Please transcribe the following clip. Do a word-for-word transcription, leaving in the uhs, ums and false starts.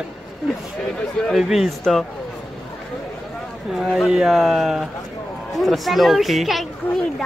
Hai visto? Aia. Traslochi. Che guida.